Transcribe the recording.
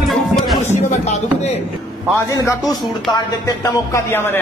ऊपर कुर्सी में बैठा दूं तुझे। आज इनका तू सूट तार दे, तेरे मौका दिया मैंने।